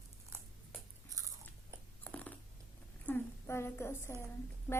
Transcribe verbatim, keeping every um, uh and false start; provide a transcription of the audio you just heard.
Hı, böyle gösterelim.